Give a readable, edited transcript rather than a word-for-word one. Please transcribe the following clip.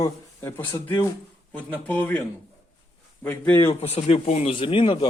Посадив от наполовину. Бо якби я його посадив повну землі надав,